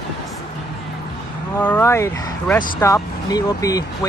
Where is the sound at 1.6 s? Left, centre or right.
Centre.